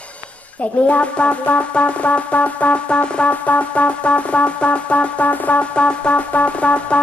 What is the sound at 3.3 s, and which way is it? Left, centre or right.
Music, left.